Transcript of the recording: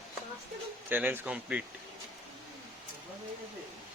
Challenge complete.